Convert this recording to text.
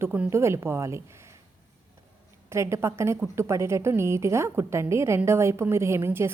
కుట్టుకుంటూ వెళ్ళిపోవాలి. థ్రెడ్ పక్కనే కుట్టు పడేటట్టు నీట్గా కుట్టండి. రెండో వైపు మీరు హెమ్మింగ్.